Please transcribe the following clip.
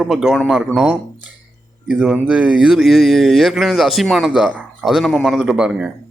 ரொம்ப கவனமாக இருக்கணும். இது வந்து இது ஏற்கனவே இந்த அசிமானந்தா, அதை நம்ம மறந்துட்டு பாருங்க.